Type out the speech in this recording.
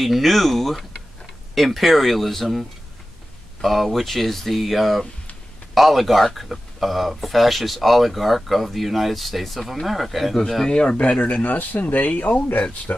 New imperialism, which is the oligarch, the fascist oligarch of the United States of America. Because they are better than us and they own that stuff.